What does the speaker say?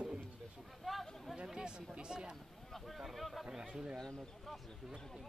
Ya Tiziano. El azul ganando. El azul.